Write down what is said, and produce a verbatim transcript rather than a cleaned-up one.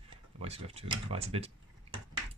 Otherwise you have to improvise a bit.